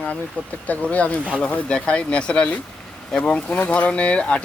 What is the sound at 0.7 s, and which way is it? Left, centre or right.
Speech, left.